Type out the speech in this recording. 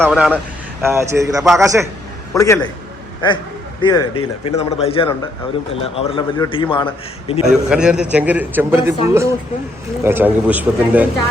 അവനാണ് ചെയ്തിരിക്കുന്നത്. അപ്പോൾ ആകാശേ പൊളിക്കല്ലേ? ഡീല്. പിന്നെ നമ്മുടെ ബൈജാനുണ്ട്, അവരെല്ലാം വലിയൊരു ടീമാണ്. ഇനി കണ്ടു ചെമ്പരത്തി പൂ, ശംഖുപുഷ്പത്തിന്റെ.